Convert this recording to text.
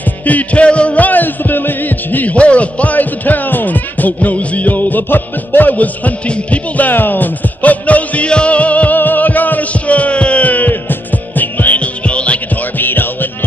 He terrorized the village, he horrified the town. Pope Nosio, the puppet boy, was hunting people down. Pope Nosio gone astray. Big Minos go like a torpedo and